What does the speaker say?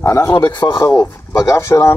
אנחנו בכפר חרוב, בגב שלנו.